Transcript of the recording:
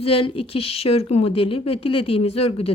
Güzel iki şiş örgü modeli ve dilediğiniz örgüde.